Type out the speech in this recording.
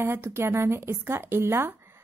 है, तो क्या नाम है इसका? इला।